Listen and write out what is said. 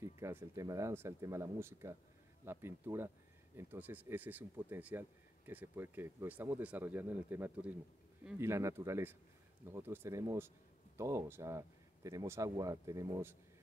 El tema de danza, el tema de la música, la pintura. Entonces ese es un potencial que lo estamos desarrollando en el tema de turismo y la naturaleza. Nosotros tenemos todo, o sea, tenemos agua, tenemos